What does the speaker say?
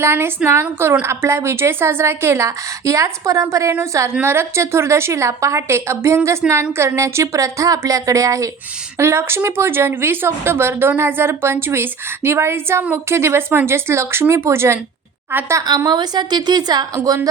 तेलाने स्नान करून आपला विजय साजरा केला. याच परंपरेनुसार नरक चतुर्दशीला पहाटे अभ्यंग स्नान करण्याची प्रथा आपल्याकडे आहे. लक्ष्मीपूजन 20 ऑक्टोबर 2025. दिवाळीचा मुख्य दिवस म्हणजेच लक्ष्मीपूजन. आता अमावस्या तिथीचा गोंधळ.